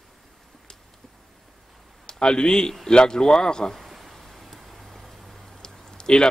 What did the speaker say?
À lui la gloire et la